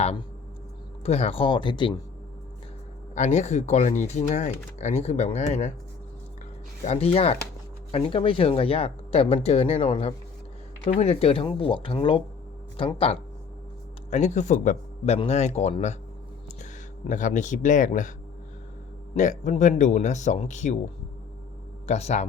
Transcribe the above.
3 เพื่อหาข้อเท็จจริง อันนี้คือกรณีที่ง่าย อันนี้คือแบบง่ายนะแต่อันที่ยาก อันนี้ก็ไม่เชิงกับยาก แต่มันเจอแน่นอนครับ เพื่อนๆจะเจอทั้งบวกทั้งลบทั้งตัด อันนี้คือฝึกแบบง่ายก่อนนะครับ ในคลิปแรกนะ เนี่ยเพื่อนๆดูนะ 2Q กับ